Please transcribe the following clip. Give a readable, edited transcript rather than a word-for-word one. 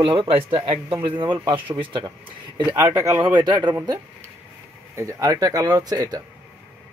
হবে। প্রাইসটা একদম রিজনেবল, 520 টাকা। এই যে আরেকটা কালার হবে এটা, এটার মধ্যে এই যে আরেকটা কালার হচ্ছে এটা।